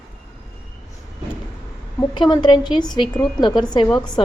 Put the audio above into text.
मुख्यमंत्र्यांची स्वीकृत नगरसेवक.